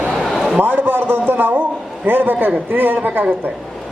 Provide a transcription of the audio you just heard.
ಮಾಡಬಾರ್ದು ಅಂತ ನಾವು ಹೇಳಬೇಕಾಗತ್ತೆ, ತಿಳಿ ಹೇಳಬೇಕಾಗತ್ತೆ.